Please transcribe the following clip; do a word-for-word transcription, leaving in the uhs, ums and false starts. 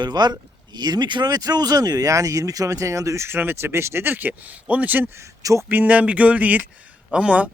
Var. yirmi kilometre uzanıyor. Yani yirmi kilometrenin yanında üç kilometre beş nedir ki? Onun için çok bilinen bir göl değil. Ama